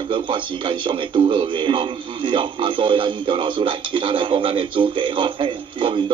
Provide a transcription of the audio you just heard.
阁看时间上会拄好袂吼？对，啊，所以咱张老师来，今仔来讲咱的主题吼，国民党。